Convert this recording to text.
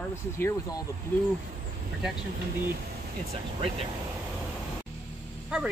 Harvested here with all the blue protection from the insects right there.